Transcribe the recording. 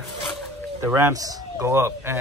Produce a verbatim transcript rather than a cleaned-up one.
The ramps go up. And